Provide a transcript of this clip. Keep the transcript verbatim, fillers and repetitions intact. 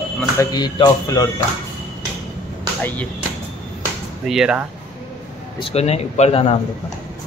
मतलब कि top floor का। आइए, तो ये रहा, इसको नहीं ऊपर जाना हम लोग का।